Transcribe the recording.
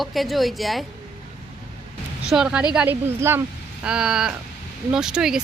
Blockage অই যায়। সরকারি গাড়ি বুঝলাম নষ্ট অই গেছে।